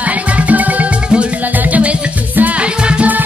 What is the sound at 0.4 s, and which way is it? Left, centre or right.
Music, right.